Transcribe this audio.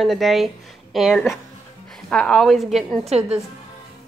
In the day, and I always get into this.